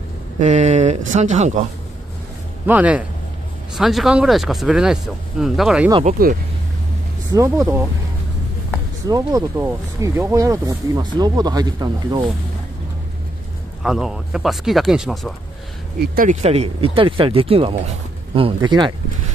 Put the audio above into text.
3時半か。まあね、3時間ぐらいしか滑れないですよ。うん、だから今僕、スノーボードとスキー両方やろうと思って今スノーボード履いてきたんだけど、やっぱスキーだけにしますわ。行ったり来たり、行ったり来たりできんわ、もう。うん、できない。